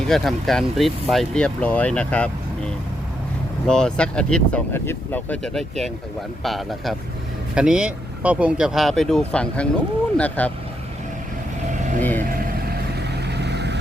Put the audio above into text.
นี่ก็ทำการริดใบเรียบร้อยนะครับนี่ รอสักอาทิตย์2อาทิตย์เราก็จะได้แกงผักหวานป่าแล้วครับ คราวนี้พ่อพงจะพาไปดูฝั่งทางนู้นนะครับ นี่